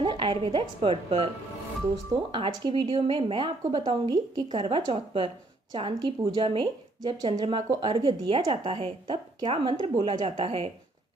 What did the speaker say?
Ayurveda expert पर। दोस्तों, आज के वीडियो में मैं आपको बताऊंगी कि करवा चौथ पर चांद की पूजा में जब चंद्रमा को अर्घ्य दिया जाता है तब क्या मंत्र बोला जाता है।